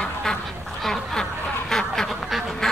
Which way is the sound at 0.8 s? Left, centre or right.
Centre.